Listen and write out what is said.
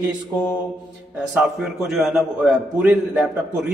इसको सॉफ्टवेयर को जो है ना पूरे लैपटॉप को।